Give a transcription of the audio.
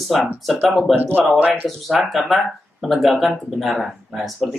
Islam serta membantu orang-orang yang kesusahan karena menegakkan kebenaran. Nah, seperti